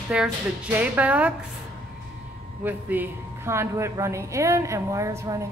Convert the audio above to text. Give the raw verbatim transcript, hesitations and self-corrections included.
There's the J-box with the conduit running in and wires running.